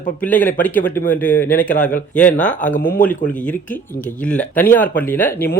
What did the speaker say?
பிள்ளைகளை படிக்க வேண்டும் என்று நினைக்கிறார்கள்? ஏன்னா அங்கே மும்மொழி கொள்கை இருக்கு, இங்கே இல்லை. தனியார் பள்ளியில் நீ